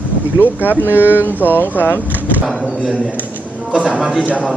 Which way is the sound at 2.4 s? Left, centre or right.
Centre.